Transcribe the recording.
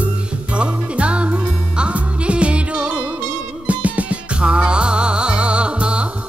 버드나무 아래로.